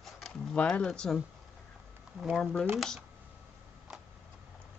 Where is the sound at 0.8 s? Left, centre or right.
Centre.